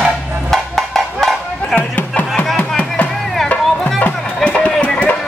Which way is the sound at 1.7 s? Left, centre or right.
Centre.